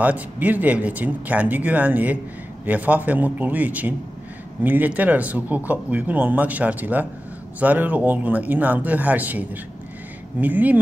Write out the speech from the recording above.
Bir devletin kendi güvenliği, refah ve mutluluğu için Milletlerarası hukuka uygun olmak şartıyla zaruri olduğuna inandığı her şeydir. Milli.